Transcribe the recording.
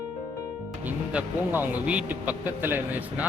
இந்த பூங்கா உங்கள் வீட்டு பக்கத்தில் இருந்துச்சுன்னா.